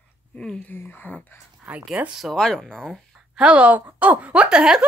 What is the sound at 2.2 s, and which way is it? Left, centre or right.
Speech, centre.